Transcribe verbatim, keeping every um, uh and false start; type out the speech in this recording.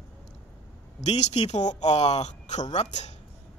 These people are corrupt.